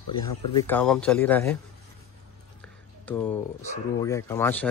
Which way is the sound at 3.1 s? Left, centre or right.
Centre.